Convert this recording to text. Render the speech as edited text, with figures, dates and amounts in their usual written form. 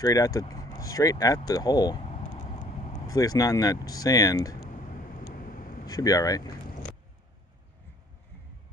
Straight at the hole. Hopefully it's not in that sand. Should be all right.